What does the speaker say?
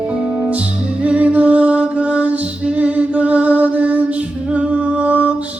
지나간 시간은 추억.